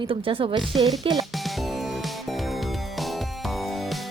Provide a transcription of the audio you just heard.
मी तुमच्यासोबत शेअर केला.